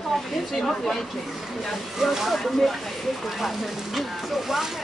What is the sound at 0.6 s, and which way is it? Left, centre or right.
Speech, centre.